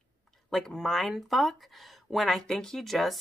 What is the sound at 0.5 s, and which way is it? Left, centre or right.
Speech, centre.